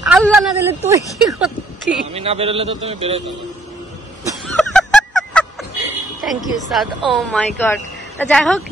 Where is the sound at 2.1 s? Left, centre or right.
Centre.